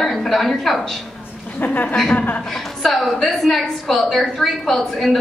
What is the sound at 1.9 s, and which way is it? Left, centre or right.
Speech, centre.